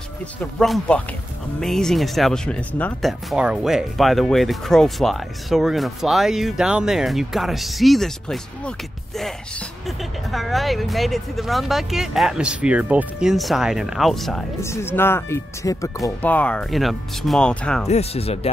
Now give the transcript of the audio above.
It's the Rum Bucket. Amazing establishment. It's not that far away, by the way the crow flies. So we're gonna fly you down there and you gotta see this place. Look at this. All right, we made it to the Rum Bucket. Atmosphere both inside and outside. This is not a typical bar in a small town. This is a